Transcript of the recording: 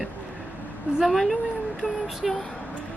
Замалюємо то все.